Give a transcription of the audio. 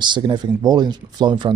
Significant volumes flowing from.